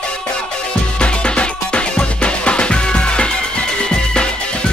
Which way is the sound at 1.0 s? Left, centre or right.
Left.